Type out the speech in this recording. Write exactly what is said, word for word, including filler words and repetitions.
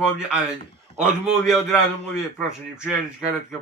Ale odmówię od razu, mówię, proszę nie przyjeżdżać karetka.